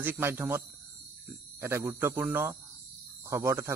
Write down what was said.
সামাজিক মাধ্যমত এটা গুৰুত্বপূৰ্ণ খবৰ তথা।